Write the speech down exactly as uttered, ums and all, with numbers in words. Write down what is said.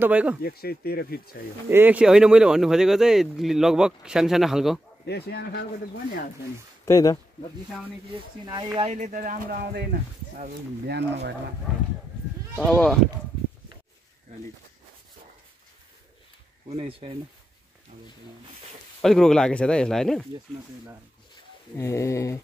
तपाईँको? एक सय तेह्र फिट छ यो। ए एक सय होइन, मैले भन्नु खोजेको चाहिँ लगभग सानो सानो खालको। ए सानो खालको त बनिहाल्छ नि। त्यही त। ल बिसाउने कि एकछिन आइ अहिले त राम्रो आउँदैन, अब बिहान नभएर मात्रै। अब अलिक कुनै छैन। अब अलिक रोग लागेको छ त यसलाई होइन? यसमा चाहिँ लागेको। ए।